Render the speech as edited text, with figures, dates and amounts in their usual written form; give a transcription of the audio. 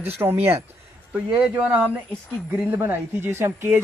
लाजिस्टोमिया है। तो ये जो है ना हमने इसकी ग्रिल बनाई थी जिसे हम केज।